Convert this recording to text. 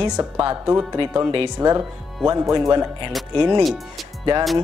Sepatu Triton Dazzler 1.1 Elite ini. Dan